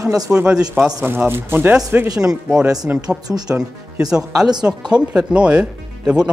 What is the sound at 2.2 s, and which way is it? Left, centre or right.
Speech, centre.